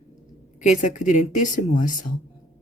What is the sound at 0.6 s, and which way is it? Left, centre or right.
Speech, left.